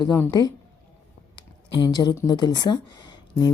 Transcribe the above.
ఉంటే ఏం జరుగుతుందో తెలుసా? నీ.